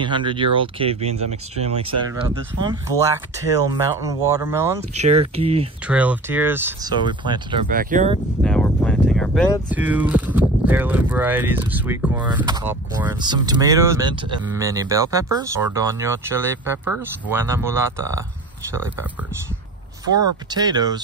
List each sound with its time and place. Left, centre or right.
0.0 s speech: centre
5.9 s speech: centre
8.5 s speech: centre
20.2 s speech: centre